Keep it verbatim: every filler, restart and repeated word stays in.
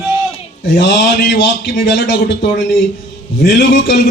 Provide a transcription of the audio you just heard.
అయ్యా, నీ వాక్యము వెల్లడగుటతోడని వెలుగు కలుగు.